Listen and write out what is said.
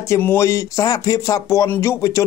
ជាមួយសហភាពសហព័ន្ធយុវជន។